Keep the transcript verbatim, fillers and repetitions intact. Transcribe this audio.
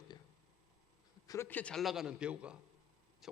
그렇게 잘 나가는 배우가.